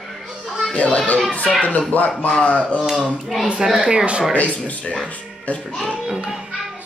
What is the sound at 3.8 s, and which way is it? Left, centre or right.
Speech, right.